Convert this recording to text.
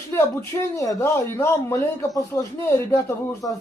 Шли обучение, да, и нам маленько посложнее, ребята, вы уж нас.